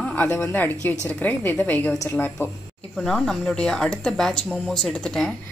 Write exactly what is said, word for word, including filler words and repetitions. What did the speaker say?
அதை வந்து அடுக்கி வச்சிருக்கிறேன். இதை இதை வேக வச்சிடலாம். இப்போ இப்போ நான் நம்மளுடைய அடுத்த பேட்ச் மோமோஸ் எடுத்துட்டேன்.